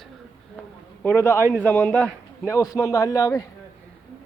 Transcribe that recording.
Orada aynı zamanda ne Osman'da Halil abi?